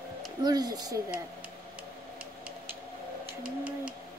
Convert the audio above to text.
Where does it say that?